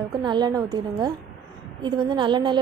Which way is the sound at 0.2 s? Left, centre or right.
Centre.